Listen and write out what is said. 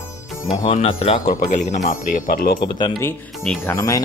మహోన్నతుడా, కృపగలిగిన మా ప్రియ పరలోకపు తండ్రి, నీ ఘనమైన